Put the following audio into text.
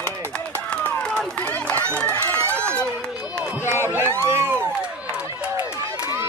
Good job, left field.